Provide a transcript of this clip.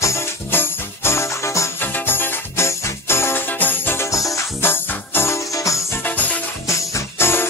(no speech)